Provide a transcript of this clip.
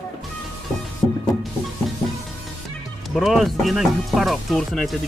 Birozgina yupqaroq, to'g'risini aytadigan.